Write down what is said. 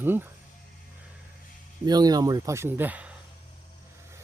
명이나물 밭인데.